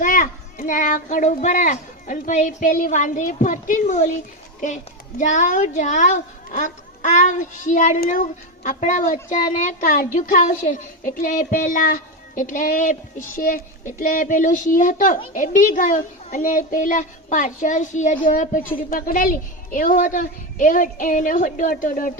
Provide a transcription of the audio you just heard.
ગયા અને આગળ ઉભા રહ્યા અને પછી પેલી વાંદરી ફરતી બોલી કે જાઓ જાઓ, આ શિયાળનું આપણા બચ્ચાને કાળજું ખાવશે. એટલે પેલો સિંહ હતો એ બી ગયો અને પેલા પાછળ સિંહ જોડે પૂંછડી પકડેલી એવો હતો, એને દોડતો દોડતો.